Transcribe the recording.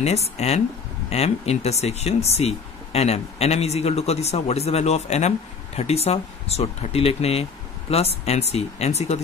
Minus NM intersection C. NM, NM is equal to कति छ? What is the value of NM? 30 छ। So 30 लेख्ने, plus NC. NC कति?